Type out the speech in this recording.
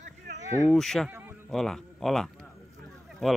Puxa. Ó lá, ó lá. Ó lá.